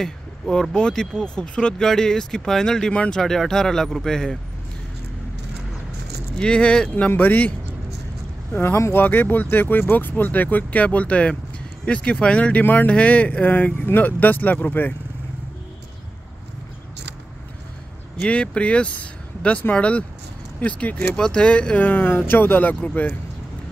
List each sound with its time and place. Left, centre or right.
0.0 s speech: centre
6.3 s speech: centre
7.1 s speech: left
8.5 s speech: left
18.2 s speech: centre